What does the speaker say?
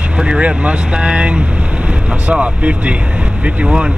Pretty red Mustang. I saw a 51.